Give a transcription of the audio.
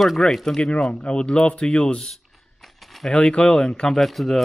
Work great, don't get me wrong. I would love to use a helicoil and come back to the